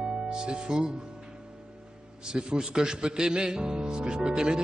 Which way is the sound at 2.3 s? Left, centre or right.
Right.